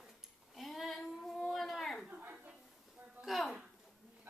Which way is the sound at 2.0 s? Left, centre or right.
Right.